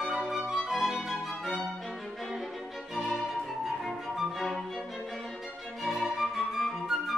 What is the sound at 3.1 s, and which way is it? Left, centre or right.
Music, centre.